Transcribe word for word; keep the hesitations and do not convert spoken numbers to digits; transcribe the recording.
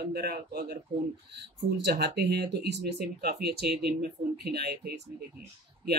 अंदर आप अगर फूल फूल चाहते हैं तो इसमें से भी काफ़ी अच्छे दिन में फूल खिलाए थे इसमें देखिए। ये।